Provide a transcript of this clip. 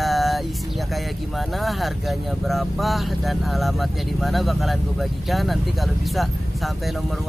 Isinya kayak gimana, harganya berapa, dan alamatnya di mana bakalan gue bagikan nanti kalau bisa sampai nomor.